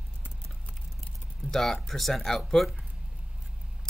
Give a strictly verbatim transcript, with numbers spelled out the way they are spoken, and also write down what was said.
dot percent output.